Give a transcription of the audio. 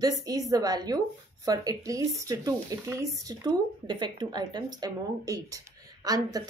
This is the value for at least two defective items among 8. And the